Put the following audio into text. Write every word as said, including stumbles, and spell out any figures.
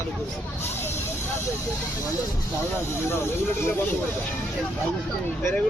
রেগুলেটরটা বন্ধ করে দাও।